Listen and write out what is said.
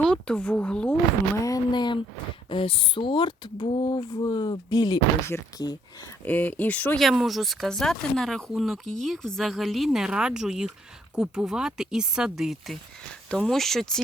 Тут в углу в мене сорт був білі огірки. І що я можу сказати на рахунок їх? Взагалі не раджу їх купувати і садити, тому що ці